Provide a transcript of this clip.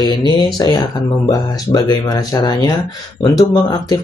Ini saya akan membahas bagaimana caranya untuk mengaktifkan